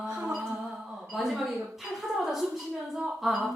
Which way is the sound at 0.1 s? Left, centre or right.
Right.